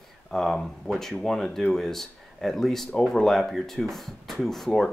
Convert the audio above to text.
What you want to do is at least overlap your two floor